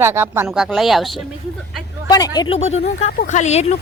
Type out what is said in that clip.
કાપવાનું કાક લઈ આવશે. પણ એટલું બધું ન કાપો, ખાલી એટલું.